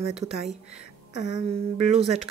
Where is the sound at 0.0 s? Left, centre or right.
Centre.